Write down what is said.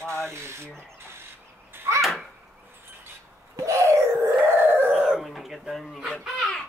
Lot easier. Especially when you get done, you get.